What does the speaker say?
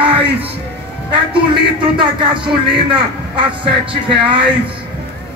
É do litro da gasolina a R$ 7.